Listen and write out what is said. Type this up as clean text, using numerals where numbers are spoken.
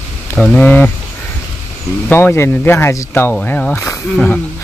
Thầu này bao giờ nó hai tàu hay không?